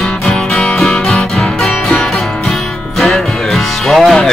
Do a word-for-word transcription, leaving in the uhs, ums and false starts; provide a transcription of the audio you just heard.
That's why.